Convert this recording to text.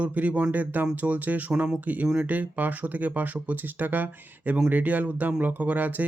Free বন্ডের দাম চলছে সোনামুখী ইউনিটে 500 থেকে 525 টাকা এবং রেডি আলুর দাম লক্ষ্য করা আছে।